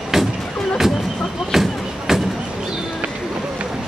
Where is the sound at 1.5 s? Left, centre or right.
Centre.